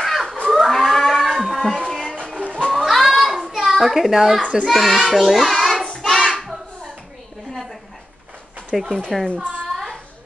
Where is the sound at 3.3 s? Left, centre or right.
Centre.